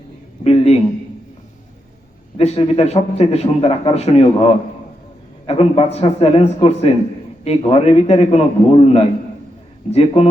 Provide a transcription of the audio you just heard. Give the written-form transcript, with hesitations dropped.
Building, দেশের ভিতরে সবচেয়ে সুন্দর আকর্ষণীয় ঘর। এখন বাদশাহ চ্যালেঞ্জ করছেন, এই ঘরের ভিতরে কোনো ভুল নাই, যে কোনো।